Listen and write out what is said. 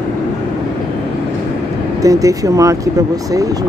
Tentei filmar aqui pra vocês.